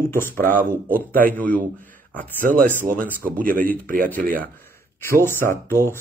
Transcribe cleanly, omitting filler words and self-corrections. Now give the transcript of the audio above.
Túto správu odtajňujú a celé Slovensko bude vedieť, priatelia, čo sa to